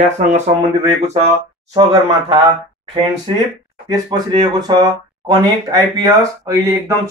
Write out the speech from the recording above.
सँग सम्बन्धित रहेको छ सगरमाथा फ्रेन्डसिप। त्यसपछि रहेको छ कनेक्ट आइपिएस, अहिले एकदम।